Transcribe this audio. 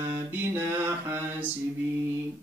بنا حاسبين.